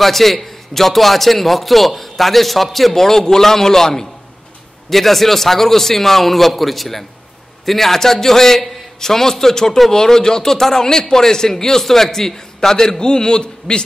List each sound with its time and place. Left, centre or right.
0.0 s a man's voice: centre; by 13.8 s left